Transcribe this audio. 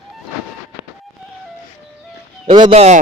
এ দাদা।